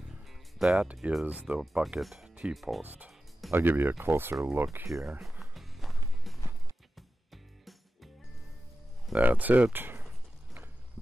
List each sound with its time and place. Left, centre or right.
0.3 s music: centre
1.2 s speech: centre
1.6 s speech: centre
2.5 s speech: centre
2.8 s speech: centre; by 5.1 s right
5.4 s music: centre
9.1 s speech: centre